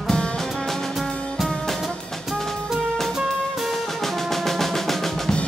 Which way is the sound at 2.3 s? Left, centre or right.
Centre.